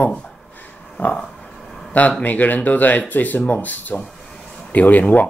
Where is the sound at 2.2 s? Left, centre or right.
Left.